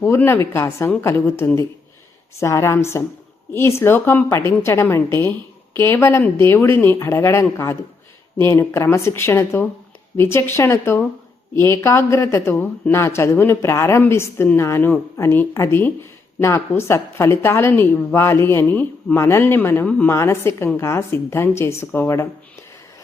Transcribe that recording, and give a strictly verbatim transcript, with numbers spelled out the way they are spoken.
పూర్ణ వికాసం కలుగుతుంది. సారాంశం: ఈ శ్లోకం పఠించడం అంటే కేవలం దేవుడిని అడగడం కాదు. నేను క్రమశిక్షణతో, విచక్షణతో, ఏకాగ్రతతో నా చదువును ప్రారంభిస్తున్నాను అని, అది నాకు సత్ఫలితాలను ఇవ్వాలి అని మనల్ని మనం మానసికంగా సిద్ధం చేసుకోవడం.